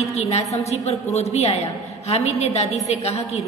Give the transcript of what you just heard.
की नासमझी पर क्रोध भी आया। हामिद ने दादी से कहा कि।